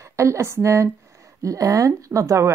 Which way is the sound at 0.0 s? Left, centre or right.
Right.